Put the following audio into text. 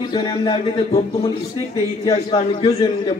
Dönemlerde de toplumun istek ve ihtiyaçlarını göz önünde.